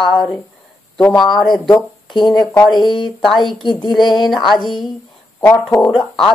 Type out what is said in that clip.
তোমার দক্ষিণ করে তাই কি দিলেন আজি কঠোর।